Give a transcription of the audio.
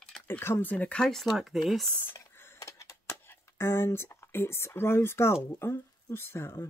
It comes in a case like this, and it's rose gold. Oh, what's that? Oh,